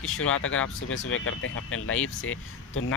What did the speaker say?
की शुरुआत अगर आप सुबह सुबह करते हैं अपने लाइफ से, तो ना।